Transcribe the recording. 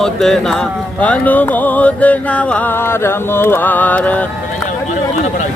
અનુમોદના વારંવાર.